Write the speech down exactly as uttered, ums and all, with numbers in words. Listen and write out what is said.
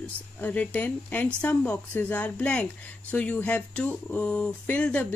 written and some boxes are blank. So you have to uh, fill the